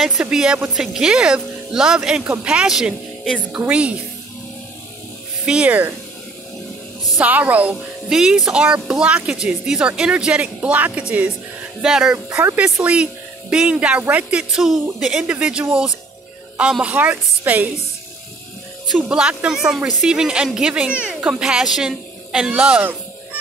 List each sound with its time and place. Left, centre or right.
0.2 s speech: centre
5.4 s speech: centre
7.2 s speech: right
8.1 s speech: centre
11.8 s a woman's voice: centre
14.5 s speech: centre; by 17.6 s right
19.0 s speech: centre